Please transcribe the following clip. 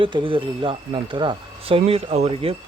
ತೆಗೆದಿರಲಿಲ್ಲ. ನಂತರ ಸಮೀರ್ ಅವರಿಗೆ.